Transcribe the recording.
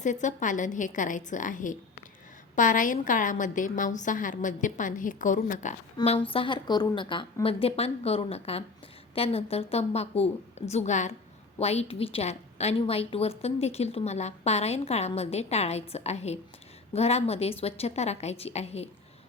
पालन हे करायचं आहे. पारायण काळामध्ये मांसाहार, मद्यपान हे करू नका. मांसाहार करू नका, मद्यपान करू नका. त्यानंतर तंबाखू, जुगार, वाईट विचार आणि वाईट वर्तन देखील तुम्हाला पारायण काळामध्ये टाळायचं आहे. घरामध्ये स्वच्छता राखायची आहे.